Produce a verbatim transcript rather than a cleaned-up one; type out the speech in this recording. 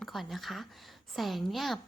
ก่อนนะคะ แสงเนี่ย